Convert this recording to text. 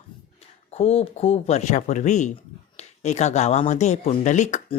खूप खूप वर्षापूर्वी एका गावामध्ये पुंडलिक.